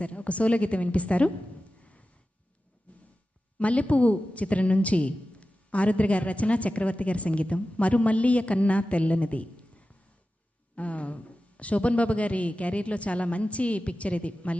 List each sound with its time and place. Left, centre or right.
0.0 s a woman's voice: left
2.9 s a sound: left
3.6 s a woman's voice: left
10.8 s a woman's voice: left